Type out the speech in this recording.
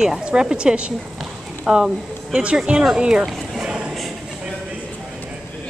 Yeah, it's repetition. It's your inner ear.